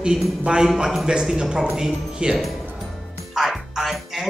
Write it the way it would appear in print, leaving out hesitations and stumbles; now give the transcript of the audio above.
In buying or investing a property here. Hi, I am.